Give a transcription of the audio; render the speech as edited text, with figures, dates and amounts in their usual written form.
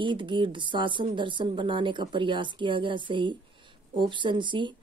इर्द गिर्द शासन दर्शन बनाने का प्रयास किया गया, सही। Option C.